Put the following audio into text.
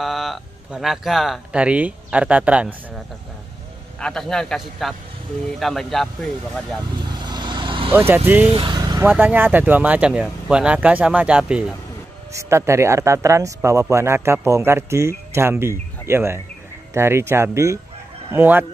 Buah naga. Dari Arta Trans. Dari Arta Trans. Atasnya dikasih ditambahin cabai, bongkar Jambi. Oh, jadi muatannya ada dua macam ya, buah naga sama cabai. Start dari Arta Trans bawa buah naga bongkar di Jambi, ya Mbak. Dari Jambi muat.